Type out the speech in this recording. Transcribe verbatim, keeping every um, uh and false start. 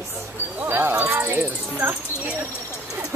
Wow, that's good.